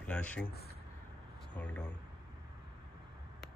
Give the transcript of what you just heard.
Flashing. Hold on.